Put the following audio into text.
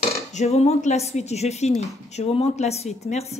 Je vous montre la suite, je finis. Je vous montre la suite. Merci.